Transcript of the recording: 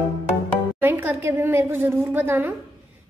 Comment करके भी मेरे को ज़रूर बताना।